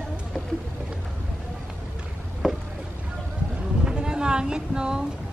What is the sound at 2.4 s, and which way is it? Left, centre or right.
Boat, centre.